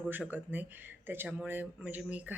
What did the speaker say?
शकत नाही. त्याच्यामुळे म्हणजे मी.